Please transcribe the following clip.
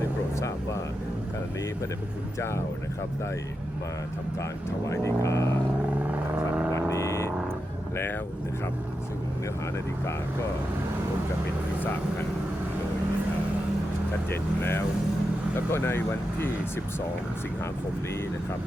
ได้โปรดทราบว่าขณะนี้พระเดชพระคุณเจ้านะครับได้มาทำการถวายฎีกา นะครับวันนี้ แล้วนะครับ ซึ่งเนื้อหาในฎีกาก็คงจะเป็นที่ทราบกันโดย ชัดเจนอยู่แล้ว แล้วก็ในวันที่ 12 สิงหาคมนี้นะครับ